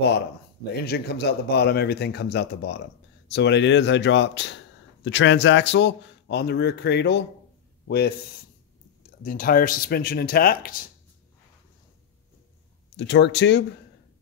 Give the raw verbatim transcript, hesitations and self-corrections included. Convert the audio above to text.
Bottom. The engine comes out the bottom, everything comes out the bottom. So what I did is I dropped the transaxle on the rear cradle with the entire suspension intact, the torque tube.